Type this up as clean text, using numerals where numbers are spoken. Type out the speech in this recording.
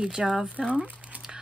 Of them.